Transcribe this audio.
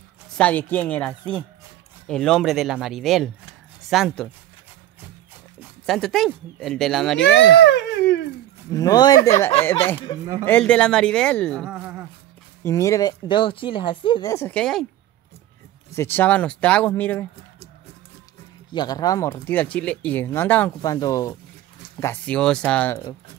¿Sabe quién era así? El hombre de la Maribel, Santos. Santo Tey, el de la Maribel. No, el de la Maribel. Ajá. Y mire, ve, de esos chiles así, de esos que hay ahí. Se echaban los tragos, mire, ve. Y agarraban mordida al chile y no andaban ocupando gaseosa.